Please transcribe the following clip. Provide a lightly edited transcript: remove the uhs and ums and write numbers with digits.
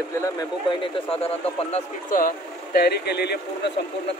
घेतलेला. मेहबूबभाईने इथं साधारणतः 50 फीटचा तयारी केलेली आहे पूर्ण संपूर्ण.